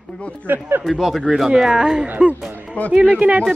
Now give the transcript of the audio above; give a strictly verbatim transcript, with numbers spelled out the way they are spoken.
We both agree. We both agreed on that. Yeah. That's funny. You're looking at the